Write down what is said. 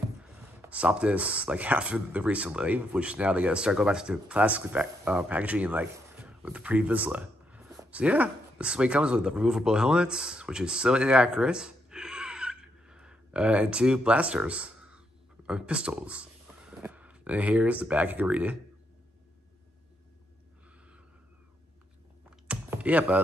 Stopped this like after the recently, which now they gotta start going back to the plastic packaging like with the Pre Vizsla. So yeah, this is what it comes with, the removable helmets, which is so inaccurate, and two blasters, or pistols. And here's the back, you can read it. Yeah, but